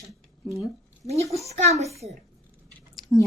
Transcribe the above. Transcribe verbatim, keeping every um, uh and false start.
Ні. Мені кусками сир. Ні.